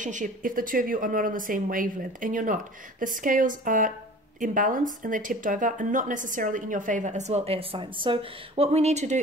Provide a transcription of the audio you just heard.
If the two of you are not on the same wavelength, and you're not. The scales are imbalanced and they're tipped over and not necessarily in your favor as well, air signs. So what we need to do